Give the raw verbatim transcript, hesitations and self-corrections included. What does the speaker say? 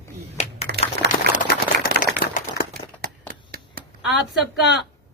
आप सबका।